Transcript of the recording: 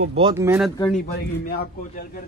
बहुत मेहनत करनी पड़ेगी। मैं आपको चलकर।